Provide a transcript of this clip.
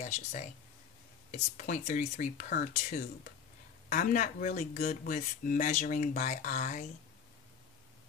I should say. It's 0.33 per tube. I'm not really good with measuring by eye.